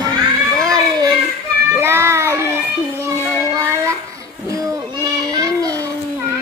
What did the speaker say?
Dhurrin la yusminu wa la yughni.